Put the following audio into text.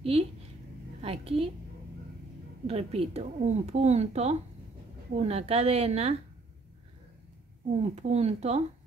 Y aquí repito, un punto, una cadena, un punto.